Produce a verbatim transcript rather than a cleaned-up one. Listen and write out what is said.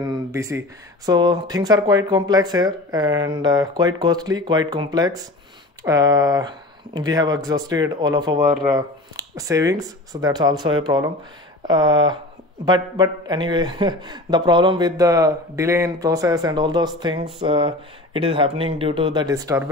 B C. So things are quite complex here and uh, quite costly, quite complex. Uh, we have exhausted all of our uh, savings, so that's also a problem. Uh, but but anyway, the problem with the delay in process and all those things, uh, it is happening due to the disturbance.